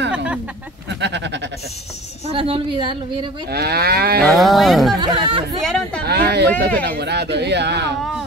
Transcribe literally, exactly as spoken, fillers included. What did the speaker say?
Para no olvidarlo, mire pues. Ay, Ah. Que me pusieron también, pues. ay, Estás enamorada todavía. No.